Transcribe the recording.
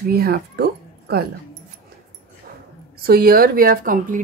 We have to color. So here we have completed.